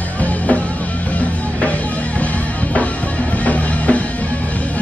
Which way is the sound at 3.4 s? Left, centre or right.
Left.